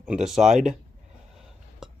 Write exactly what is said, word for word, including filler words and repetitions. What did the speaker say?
on the side.